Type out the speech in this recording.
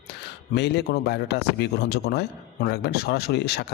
মেইলে কোনো biodata, CV গ্রহণযোগ্য নয়। মনে রাখবেন, সরাসরি সাক্ষাৎ।